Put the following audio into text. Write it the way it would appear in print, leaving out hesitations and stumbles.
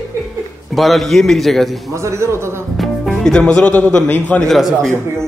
बहरहाल ये मेरी जगह थी। मज़हर इधर होता था, इधर मज़हर होता था, उधर नईम खान, इधर आसिफ क़य्यूम।